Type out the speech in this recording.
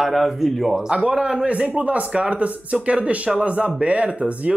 Maravilhosa. Agora, no exemplo das cartas, se eu quero deixá-las abertas e eu